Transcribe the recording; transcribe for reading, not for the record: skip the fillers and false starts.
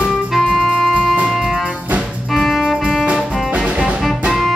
(no speech)